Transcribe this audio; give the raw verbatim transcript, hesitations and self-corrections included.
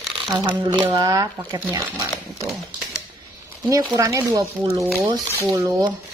Alhamdulillah paketnya aman tuh. Ini ukurannya dua puluh, sepuluh.